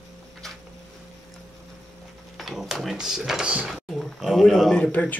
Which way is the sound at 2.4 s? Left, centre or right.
Centre.